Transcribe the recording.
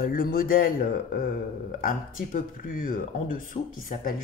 Le modèle un petit peu plus en dessous, qui s'appelle